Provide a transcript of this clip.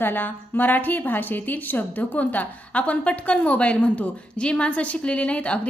चला, मराठी भाषेतील शब्द कोणता? आपण पटकन मोबाईल म्हणतो. जी माणसं शिकलेली नाहीत, अगदी.